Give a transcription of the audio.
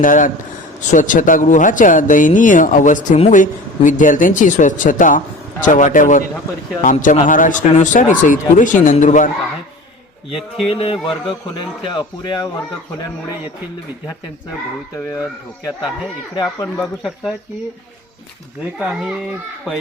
अंधारात. स्वच्छतागृहाच्या दयनीय अवस्थेमुळे विद्यार्थ्यांची स्वच्छता चव्हाट्यावर. आमच्या महाराष्ट्र न्यूजसाठी सईद कुरेशी, नंदुरबार. आहे. येथील वर्गखोल्यांच्या अपुऱ्या वर्गखोल्यांमुळे येथील विद्यार्थ्यांचं भवितव्य धोक्यात आहे. इकडे आपण बघू शकता की जे काही.